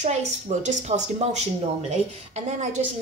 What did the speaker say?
Trace, well, just past emulsion normally, and then I just